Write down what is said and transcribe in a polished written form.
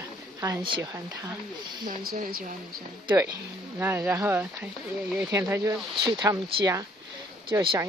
他很喜欢他。男生很喜欢女生。对，那然后他有一天他就去他们家，就想。